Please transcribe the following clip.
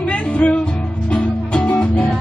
Me through.